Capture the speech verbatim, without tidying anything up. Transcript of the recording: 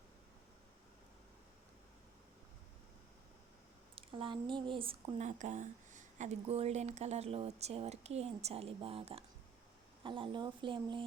అలా అన్నీ వేసుకున్నాక అవి గోల్డెన్ కలర్లో వచ్చే వరకు వేయించాలి బాగా. అలా లో ఫ్లేమ్లో.